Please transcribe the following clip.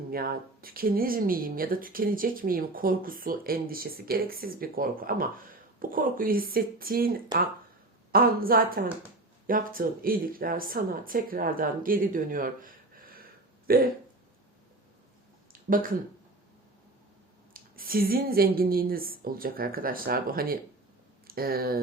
Ya, tükenir miyim ya da tükenecek miyim korkusu, endişesi gereksiz bir korku ama bu korkuyu hissettiğin an zaten yaptığın iyilikler sana tekrardan geri dönüyor. Ve bakın, sizin zenginliğiniz olacak arkadaşlar bu. Hani.